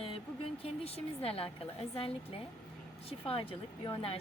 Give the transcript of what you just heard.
Bugün kendi işimizle alakalı özellikle şifacılık, biyoenerji.